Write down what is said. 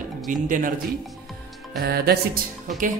Wind energy. That's it. Okay.